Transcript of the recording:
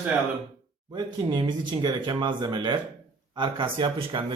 Başlayalım. Bu etkinliğimiz için gereken malzemeler: arkası yapışkanlı.